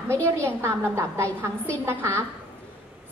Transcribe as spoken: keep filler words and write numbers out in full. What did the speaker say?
ไม่ได้เรียงตามลำดับใดทั้งสิ้นนะคะ